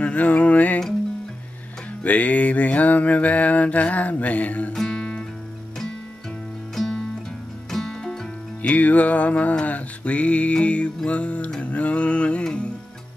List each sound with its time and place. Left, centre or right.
0.0 s music: left
2.0 s music: left
4.8 s guitar: centre
6.7 s music: centre
8.6 s music: left